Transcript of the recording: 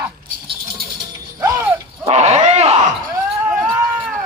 ఆహా!